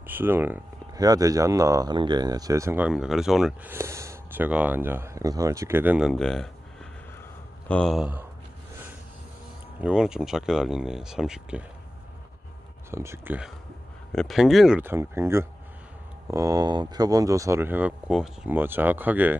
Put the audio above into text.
수정을 해야 되지 않나 하는 게 제 생각입니다. 그래서 오늘 제가 이제 영상을 찍게 됐는데, 요거는 좀 작게 달렸네. 30개. 30개. 평균이 그렇답니다. 평균. 표본 조사를 해갖고 뭐 정확하게.